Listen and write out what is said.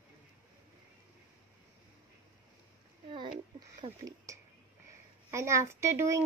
And complete. And after doing